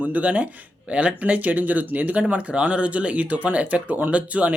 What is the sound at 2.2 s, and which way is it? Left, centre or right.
Speech, right.